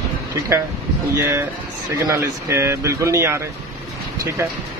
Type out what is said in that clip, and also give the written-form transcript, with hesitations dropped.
ठीक है, ये सिग्नल इसके बिल्कुल नहीं आ रहे, ठीक है।